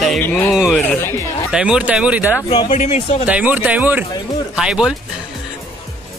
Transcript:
तैमूर तैमूर तैमूर इधर। प्रॉपर्टी में हिस्सा। तैमूर तैमूर हाय बोल।